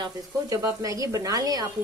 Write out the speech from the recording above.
आप इसको जब आप मैगी बना लें, आप।